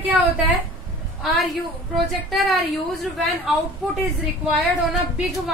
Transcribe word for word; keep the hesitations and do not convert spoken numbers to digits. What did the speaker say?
क्या होता है? Are you projector are used when output is required on a big.